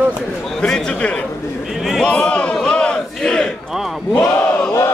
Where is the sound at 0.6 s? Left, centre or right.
Centre.